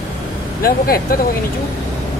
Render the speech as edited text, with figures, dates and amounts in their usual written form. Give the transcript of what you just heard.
Lah, kok keto tako' kènè, Ju?